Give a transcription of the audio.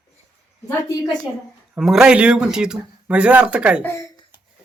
जाती कशाला? मग राहिली होय कोणती तू, म्हणजे अर्थ काय?